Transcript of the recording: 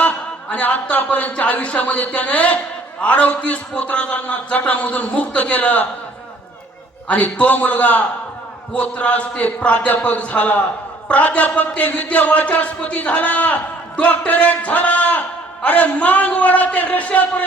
आणि आतापर्यंतच्या आयुष्यामध्ये त्याने 38 पोतराजांना जटामधून मुक्त केलं आणि तो मुलगा पोतराज ते प्राध्यापक झाला, प्राध्यापक ते विद्या वाचस्पती झाला, डॉक्टरेट झाला. अरे मांगवाडा ते रशियापर्यंत.